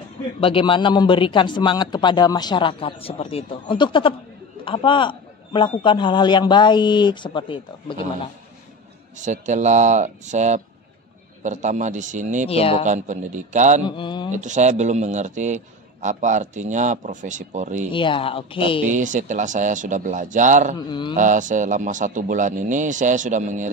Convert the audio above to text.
Bagaimana memberikan semangat kepada masyarakat seperti itu untuk tetap melakukan hal-hal yang baik seperti itu. Bagaimana? Setelah saya pertama di sini pembukaan pendidikan, itu saya belum mengerti apa artinya profesi Polri. Iya, oke. Tapi setelah saya sudah belajar selama 1 bulan ini, saya sudah mengerti.